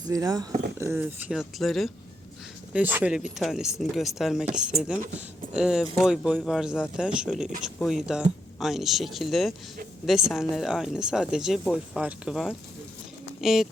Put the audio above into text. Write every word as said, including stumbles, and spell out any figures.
Lira e, fiyatları. Ve şöyle bir tanesini göstermek istedim. E, boy boy var zaten. Şöyle üç boyu da aynı şekilde. Desenler aynı. Sadece boy farkı var. Evet.